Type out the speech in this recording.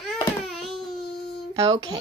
Okay.